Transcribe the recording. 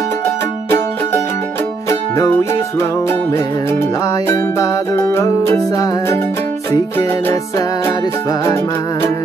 No use roaming, lying by the roadside, seeking a satisfied mind.